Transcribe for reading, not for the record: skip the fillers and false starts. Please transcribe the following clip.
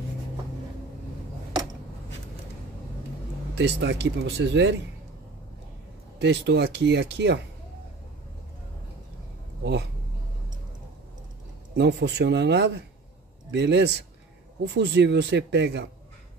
Vou testar aqui para vocês verem. Testou aqui e aqui, ó. Ó. Não funciona nada. Beleza? O fusível você pega.